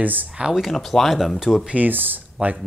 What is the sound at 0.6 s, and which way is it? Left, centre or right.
Speech, centre.